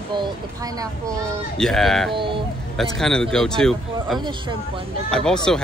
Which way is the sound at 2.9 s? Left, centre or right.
Centre.